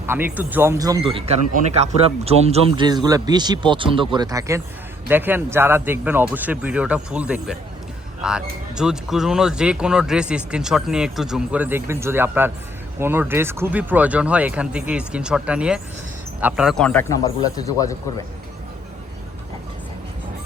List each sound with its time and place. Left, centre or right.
0.1 s a man's voice: centre